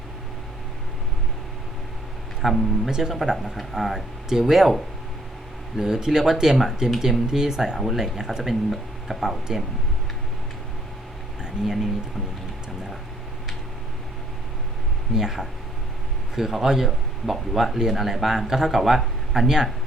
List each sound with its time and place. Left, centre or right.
2.4 s speech: centre
11.6 s speech: centre
15.1 s speech: centre
19.3 s speech: centre